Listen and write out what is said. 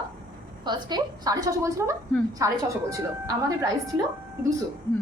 ফার্স্টে 650 বলছিল না? 650 বলছিল, আমাদের প্রাইস ছিল 200।